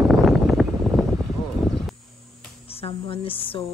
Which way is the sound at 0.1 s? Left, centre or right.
Centre.